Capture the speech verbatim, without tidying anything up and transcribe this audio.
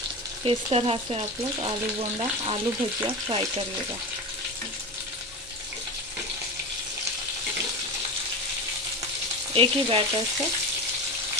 इस तरह से आप लोग आलू बोंडा, आलू भजिया फ्राई करिएगा। एक ही बैटर से।